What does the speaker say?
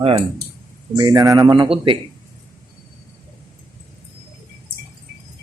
Ayan. Humina na naman ng kunti.